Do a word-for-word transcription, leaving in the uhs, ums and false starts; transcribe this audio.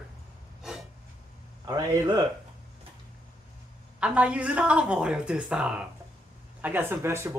All right, hey, look. I'm not using olive oil this time. I got some vegetable.